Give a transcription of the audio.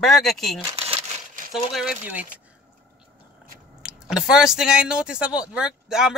Burger King. So we're going to review it. The first thing I noticed about Burger